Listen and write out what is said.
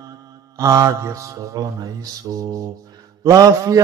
Aad yar soconayso. Laafya.